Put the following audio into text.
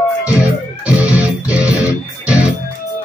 (no speech)